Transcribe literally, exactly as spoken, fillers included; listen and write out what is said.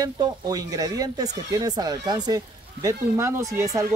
O ingredientes que tienes al alcance de tus manos y es algo.